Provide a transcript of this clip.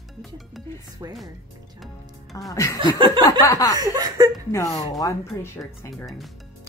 You didn't swear. Good job. No, I'm pretty sure it's fingering.